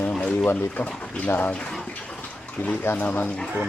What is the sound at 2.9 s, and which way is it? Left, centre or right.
Speech, left.